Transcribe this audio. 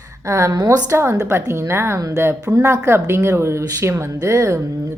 மோஸ்ட்டாக வந்து பார்த்திங்கன்னா இந்த புண்ணாக்கு அப்படிங்கிற ஒரு விஷயம் வந்து.